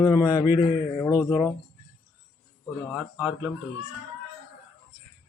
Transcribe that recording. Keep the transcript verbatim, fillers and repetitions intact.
நம்ம வீடு எவ்வளோ தூரம்? ஒரு ஆறு ஆறு கிலோமீட்டர் இருக்குது சார்.